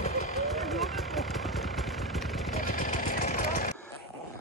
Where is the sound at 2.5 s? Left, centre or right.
Left.